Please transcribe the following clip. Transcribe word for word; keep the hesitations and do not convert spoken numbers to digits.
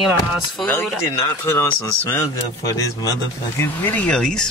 My mom's food. No, you did not put on some smell good for this motherfucking video. You